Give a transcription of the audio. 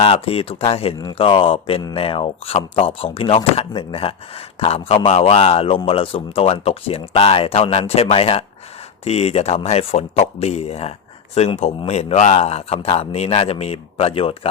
าพที่ทุกท่านเห็นก็เป็นแนวคำตอบของพี่น้องท่านหนึ่งนะฮะถามเข้ามาว่าลมมรสุมตะวันตกเฉียงใต้เท่านั้นใช่ไหมฮะ ที่จะทำให้ฝนตกดีฮะซึ่งผมเห็นว่าคำถามนี้น่าจะมีประโยชน์กับ